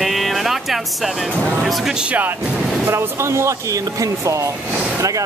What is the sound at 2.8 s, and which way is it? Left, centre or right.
Speech, right.